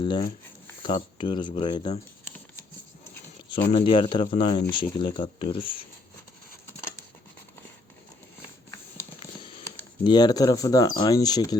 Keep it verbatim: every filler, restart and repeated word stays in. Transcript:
Katlıyoruz burayı da. Sonra diğer tarafını aynı şekilde katlıyoruz. Diğer tarafı da aynı şekilde.